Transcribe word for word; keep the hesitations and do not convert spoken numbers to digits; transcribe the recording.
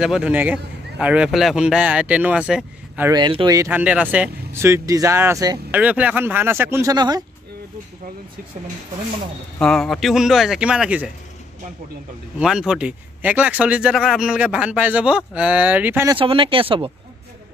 যাব ধুনীয়াকৈ। আৰু এইফালে হুণ্ডাই আই টেনো আছে আৰু Alto eight hundred আছে, ছুইফ্ট ডিজায়াৰ আছে। আৰু এইফালে এখন ভান আছে, কোন চনৰ হয়? এইটো two thousand six seven seven মানৰ হ'ব। অঁ, অতি সুন্দৰ হৈছে। কিমান ৰাখিছে? One forty one. One forty, এক লাখ চল্লিছ হাজাৰ টকাত আপোনালোকে ভান পাই যাব। ৰিফাইনেন্স হ'বনে কেছ হ'ব?